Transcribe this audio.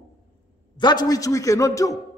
that which we cannot do.